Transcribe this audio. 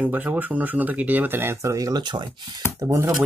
বসাবো, শূন্য শূন্য তো কেটে যাবে, তাহলে অ্যান্সার হয়ে গেল 6। তো বন্ধুরা।